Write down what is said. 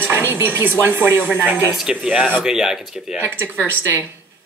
20, BP's 140 over 90. Can I skip the ad? Okay, yeah, I can skip the ad. Hectic first day.